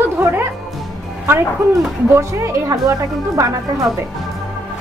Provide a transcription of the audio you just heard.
ধরে অনেকক্ষণ বসে এই হালুয়াটা কিন্তু বানাতে হবে।